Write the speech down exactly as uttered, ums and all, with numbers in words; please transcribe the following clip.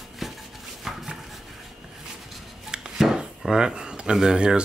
Right, and then here's